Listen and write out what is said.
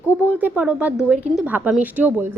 বলতে পারো বা দইয়ের কিন্তু ভাপা মিষ্টিও বলতে।